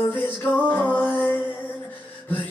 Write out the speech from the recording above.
Is gone. But